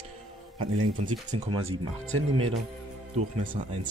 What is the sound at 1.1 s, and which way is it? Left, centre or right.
Speech, centre.